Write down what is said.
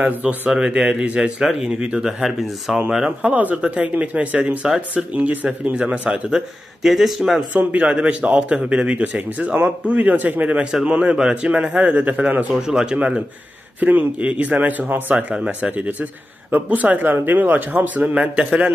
Əziz dostlar və dəyərli izləyicilər, yeni videoda hər birinizi salamlayıram. Hal-hazırda təqdim etmək istədiyim sayt sırf ingilis dilində film izləmə saytıdır. Deyəcəksiniz ki, mənim son bir ayda bəlkə də 6 dəfə belə video çəkmisiniz, amma bu videonu çəkməkdə məqsədim ondan ibarət ki, mənə hələ də dəfələrlə soruşurlar ki, müəllim, film izləmək üçün hansı saytları məsləhət edirsiniz? Və bu saytların demək olar ki, hamısını mən dəfələrlə